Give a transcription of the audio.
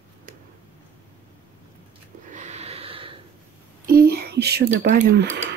И еще добавим.